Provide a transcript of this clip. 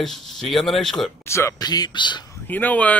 See you on the next clip. What's up, peeps? You know what?